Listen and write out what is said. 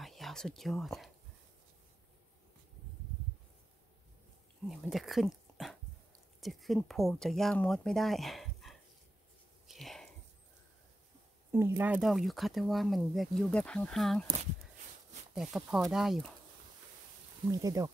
ยาวสุดยอด นี่มันจะขึ้นโพจากหญ้ามอสไม่ได้ โอเค มีหลายดอกอยู่ค่ะแต่ว่ามันแบบอยู่แบบห่างๆ แต่ก็พอได้อยู่ มีแต่ดอก